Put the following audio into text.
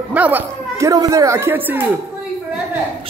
Mama, get over there. I can't see you. Forever.